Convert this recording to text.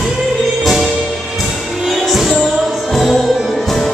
Is the whole.